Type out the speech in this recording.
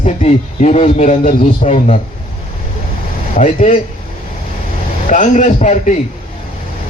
పరిస్థితి ఈరోజు మీరు అందరు చూస్తూ ఉన్నారు. అయితే కాంగ్రెస్ పార్టీ.